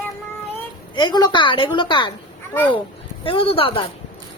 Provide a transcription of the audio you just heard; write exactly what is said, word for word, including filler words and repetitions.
এগুলো কার? এগুলো কার? ও, এগুলো তো দাদার।